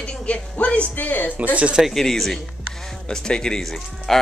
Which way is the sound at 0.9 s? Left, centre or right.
Left.